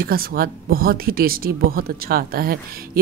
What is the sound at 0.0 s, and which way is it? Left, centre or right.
Speech, right.